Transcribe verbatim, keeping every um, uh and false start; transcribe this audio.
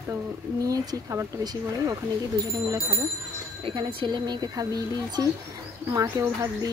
তো নিয়েছি খাবারটা বেশি করে, ওখানে গিয়ে দুজনে মিলে খাবো। এখানে ছেলে মেয়েকে খাইয়ে দিয়েছি, মাকেও ভাত দিয়ে।